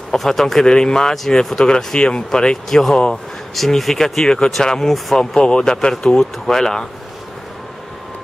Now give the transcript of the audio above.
Ho fatto anche delle immagini, delle fotografie parecchio significative, c'è la muffa un po' dappertutto, qua e là.